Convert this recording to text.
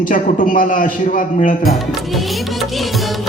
तुमच्या कुटुंबाला आशीर्वाद मिळत राहतील. प्रेम की.